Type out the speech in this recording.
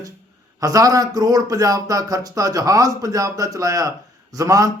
چ، ہزاراں کروڑ پنجاب دا خرچ تا، جہاز پنجاب دا چلایا، ضمانت۔